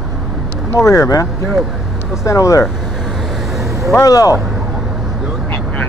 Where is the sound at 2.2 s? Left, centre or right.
Left.